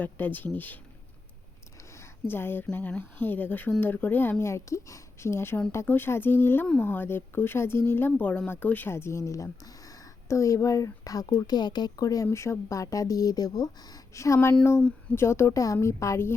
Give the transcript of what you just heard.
একটা জিনিস। যাই হোক না কেন, এই দেখো সুন্দর করে আমি আর কি সিংহাসনটাকেও সাজিয়ে নিলাম, মহাদেবকেও সাজিয়ে নিলাম, বড় মাকেও সাজিয়ে নিলাম। তো এবার ঠাকুরকে এক এক করে আমি সব বাটা দিয়ে দেব, সামান্য যতটা আমি পারি।